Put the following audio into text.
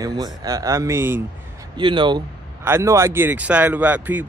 And when, I mean, you know, I know I get excited about people.